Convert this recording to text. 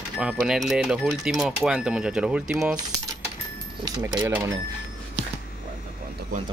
Vamos a ponerle los últimos, ¿cuántos, muchachos? Los últimos. Uy, se me cayó la moneda. ¿Cuánto, cuánto, cuánto?